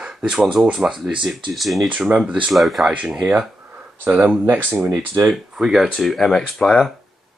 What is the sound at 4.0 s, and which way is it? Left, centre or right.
Speech, right.